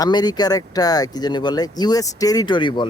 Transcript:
আমেরিকার একটা কি জানি বলে ইউএস টেরিটরি বলে।